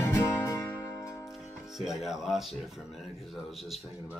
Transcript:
See, I got lost here for a minute because I was just thinking about.